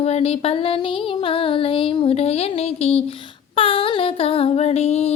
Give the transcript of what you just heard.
పళని మాలై మురుగనికి పాల కావడి.